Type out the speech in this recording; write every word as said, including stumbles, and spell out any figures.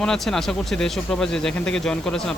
কেমন আছেন? আশা করছি দেশ ও প্রবাসে যেখান থেকে জয়েন করেছেন।